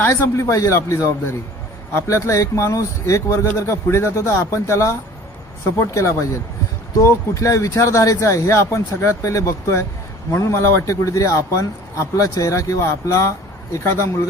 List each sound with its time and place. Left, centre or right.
0.0 s speech: left